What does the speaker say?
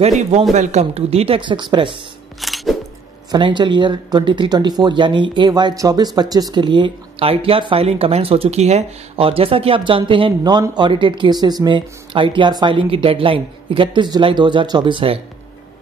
Very warm welcome to the Tax Express. Financial year 23-24 यानी AY 24-25 के लिए ITR filing commence हो चुकी है और जैसा कि आप जानते हैं, non audited cases में आईटीआर फाइलिंग की डेडलाइन 31 जुलाई 2024 है।